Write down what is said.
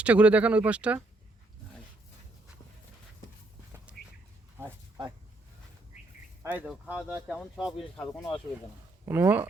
ঘুরে দেখান ওই পাশটা। এই তো খাওয়া দাওয়া কেমন, সব জিনিস খাবে, কোনো অসুবিধা নেই। কোনো।